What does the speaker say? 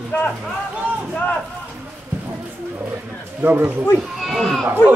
Dobra, rzuca.